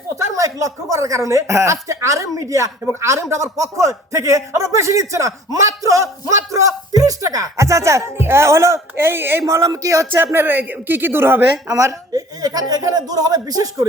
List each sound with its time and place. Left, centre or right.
0.2 s a man's voice: right
9.5 s speech: right
10.3 s speech: right
11.7 s speech: right